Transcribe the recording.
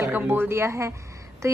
Welcome बोल दिया है। तो।